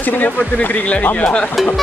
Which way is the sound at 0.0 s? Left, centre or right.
Left.